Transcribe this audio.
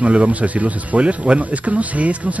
No les vamos a decir los spoilers. Bueno, es que no sé,